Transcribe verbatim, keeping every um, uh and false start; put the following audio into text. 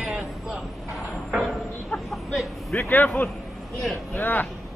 Be careful. Yeah. Yeah.